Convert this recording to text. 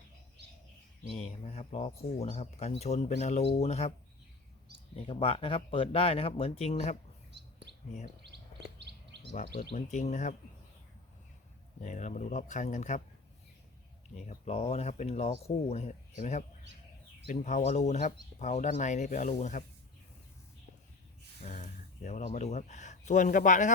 นี่เห็นไหมครับล้อคู่นะครับ กันชนเป็นอลูนะครับ นี่กระบะนะครับ เปิดได้นะครับ เหมือนจริงนะครับ นี่ครับ กระบะเปิดเหมือนจริงนะครับ นี่เรามาดูรอบคันกันครับ นี่ครับล้อนะครับเป็นล้อคู่นะเห็นไหมครับ เป็นเพลาอลูนะครับเพลาด้านในนี่เป็นอลูนะครับ เดี๋ยวเรามาดูครับ ส่วนกระบะนะครับ